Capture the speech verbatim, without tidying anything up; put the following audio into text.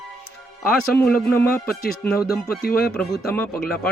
આ સમૂહ લગ્નમાં પચીસ નવ દંપતીઓએ પ્રભુતામાં પગલાં.